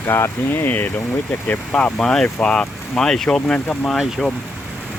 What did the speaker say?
กาสนี้ลุงวิทย์จะเก็บภาพมาให้ฝากมาให้ชมกันครับมาให้ชม